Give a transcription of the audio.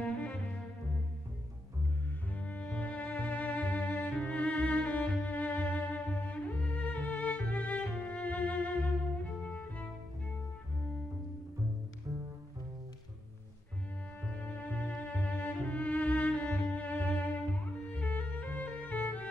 (no speech)